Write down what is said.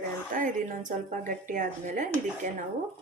ಅಂತ. ಇದು ಇನ್ನೊಂದು ಸ್ವಲ್ಪ ಗಟ್ಟಿ ಆದಮೇಲೆ ಇದಕ್ಕೆ ನಾವು